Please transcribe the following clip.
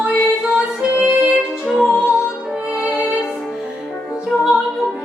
Із усіх чудес. Я люблю.